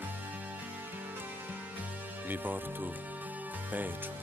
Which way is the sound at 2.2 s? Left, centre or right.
Right.